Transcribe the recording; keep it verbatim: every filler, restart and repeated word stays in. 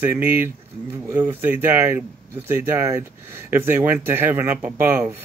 They made, if they died, if they died, if they went to heaven up above.